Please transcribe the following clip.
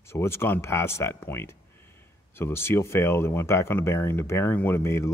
So it's gone past that point. So the seal failed. It went back on the bearing. The bearing would have made a